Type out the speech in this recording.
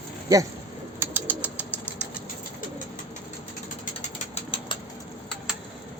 Gel.